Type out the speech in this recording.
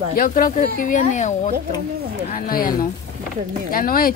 Yo creo que aquí viene otro. Ah, no, ya no. Ya no es.